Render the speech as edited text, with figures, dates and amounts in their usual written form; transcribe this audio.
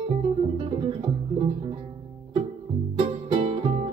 (no speech)